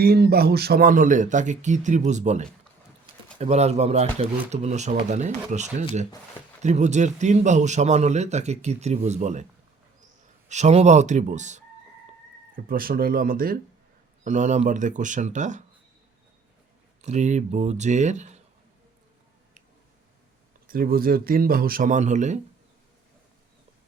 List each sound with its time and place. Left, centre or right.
0.0 s a man's voice: right
10.5 s a man's voice: right
17.0 s a man's voice: right
20.7 s speech: right